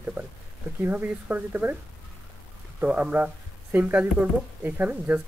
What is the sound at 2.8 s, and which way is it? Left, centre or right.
Speech, centre.